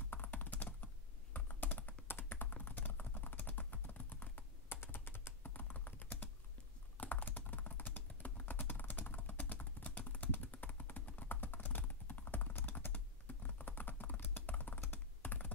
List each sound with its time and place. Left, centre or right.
0.1 s computer keyboard: left
2.5 s typing: left